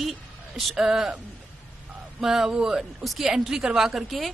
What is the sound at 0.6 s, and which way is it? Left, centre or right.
A woman's voice, centre.